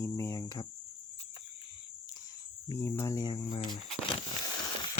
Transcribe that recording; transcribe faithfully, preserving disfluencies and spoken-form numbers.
แมงครับ มีแมลงมา